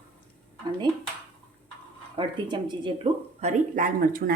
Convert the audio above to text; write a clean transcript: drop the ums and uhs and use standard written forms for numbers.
અને અડધી ચમચી જેટલું ફરી લાલ મરચું.